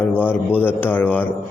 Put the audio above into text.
Alvar, Bhoothathalvar.